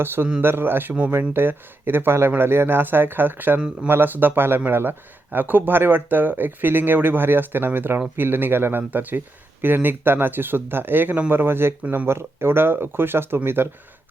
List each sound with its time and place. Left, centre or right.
0.0 s speech: right